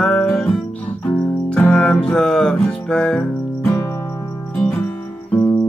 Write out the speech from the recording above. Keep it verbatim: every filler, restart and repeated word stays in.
Times, times of despair.